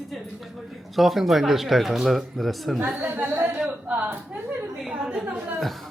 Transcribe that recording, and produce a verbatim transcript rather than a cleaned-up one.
Sofa എനിക്ക് ഭയങ്കര ഇഷ്ടമായിട്ട്, നല്ല രസമുണ്ട്. നല്ല നല്ലൊരു ആ, നല്ലൊരു.